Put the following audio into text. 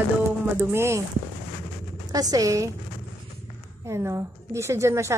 Madumi. Kasi, ano, hindi siya dyan masyadong.